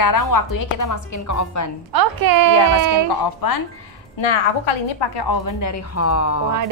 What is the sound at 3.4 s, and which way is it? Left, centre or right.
Speech, left.